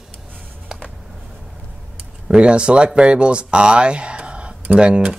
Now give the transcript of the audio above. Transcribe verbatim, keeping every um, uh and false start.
We're gonna select variables I, and then